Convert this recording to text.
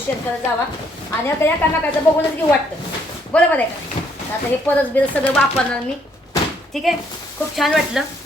Share करत जावा आणि आता एकामेकाचं बघूनच घेऊ वाटतं, बरोबर आहे का? तर आता हे परस बिरस सगळं वापरणार मी, ठीक आहे. खूप छान वाटलं.